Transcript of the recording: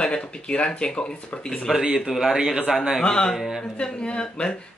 Ada kepikiran cengkoknya seperti ini. Seperti itu, larinya ke sana gitu ya. Kencangnya.